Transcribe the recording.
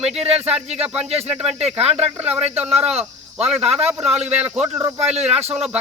Material ఛార్జీగా పనిచేసినటువంటి కాంట్రాక్టర్లు ఎవరైతే ఉన్నారో వాళ్ళకి దాదాపు 4,000 కోట్ల రూపాయలు ఈ రాష్ట్రంలో.